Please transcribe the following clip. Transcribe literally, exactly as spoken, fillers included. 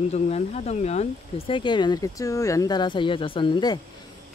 용동면, 하동면 그 세 개의 면을 이렇게 쭉 연달아서 이어졌었는데.